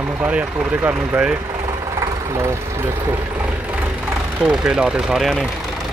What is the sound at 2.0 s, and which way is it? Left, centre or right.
Engine, right.